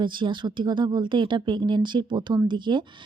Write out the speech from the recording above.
আর সত্যি কথা বলতে এটা প্রেগনেন্সির প্রথম দিকে।